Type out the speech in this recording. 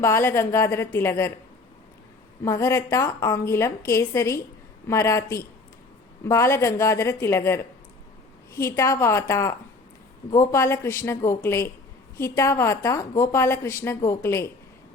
பாலகங்காதர திலகர். மகரத்தா ஆங்கிலம், கேசரி மராத்தி. பாலகங்காதர திலகர். ஹிதாவாதா கோபாலகிருஷ்ண கோகலே. ஹிதாவாதா கோபாலகிருஷ்ண கோகலே.